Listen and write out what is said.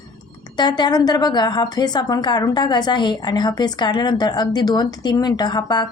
तर त्यानंतर बघा, हा फेस आपण काढून टाकायचा आहे आणि हा फेस काढल्यानंतर अगदी 2 ते 3 मिनटं हा पाक.